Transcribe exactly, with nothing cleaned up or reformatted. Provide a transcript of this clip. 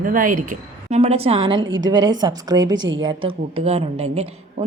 ന്നതായിരിക്കും. നമ്മുടെ ചാനൽ ഇതുവരെ സബ്സ്ക്രൈബ് ചെയ്യാത്ത കൂട്ടുകാരുണ്ടെങ്കിൽ.